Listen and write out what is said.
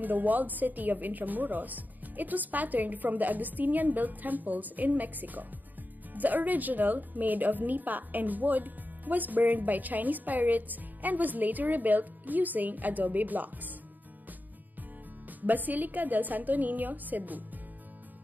The walled city of Intramuros, it was patterned from the Augustinian-built temples in Mexico. The original, made of nipa and wood, was burned by Chinese pirates and was later rebuilt using adobe blocks. Basilica del Santo Niño, Cebu.